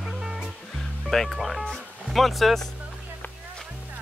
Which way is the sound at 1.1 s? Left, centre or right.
Centre.